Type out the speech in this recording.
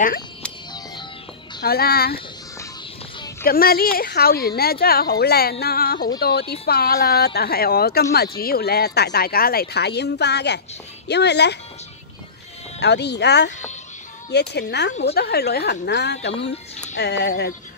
好啦，咁啊呢校園咧真係好靚啦，好多啲花啦。但係我今日主要咧帶大家嚟睇煙花嘅，因為咧我哋而家疫情啦，冇得去旅行啦，咁。